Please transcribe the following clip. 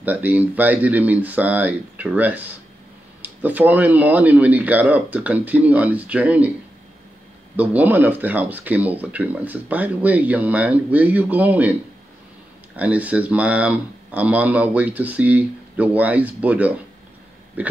That they invited him inside to rest. The following morning, when he got up to continue on his journey, the woman of the house came over to him and says, "By the way, young man, where are you going?" And he says, "Ma'am, I'm on my way to see the wise Buddha, because